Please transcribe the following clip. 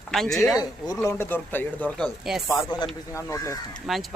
మంచిగా. ఊర్లో ఉంటే దొరుకుతాయి, ఇక్కడ దొరకదు. పార్క్ లో కనిపిస్తుంది కానీ నోట్లో వేస్తున్నాం. మంచి.